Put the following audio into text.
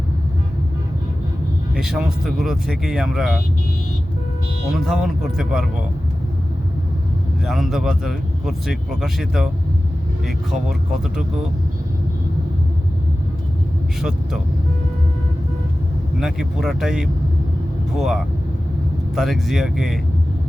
এই সমস্তগুলো থেকেই আমরা অনুধাবন করতে পারব যে আনন্দবাজার কর্তৃক প্রকাশিত এই খবর কতটুকু সত্য নাকি পুরাটাই ভুয়া। তারেক জিয়াকে।